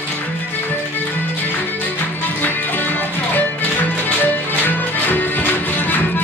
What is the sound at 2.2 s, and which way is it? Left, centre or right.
Music, left.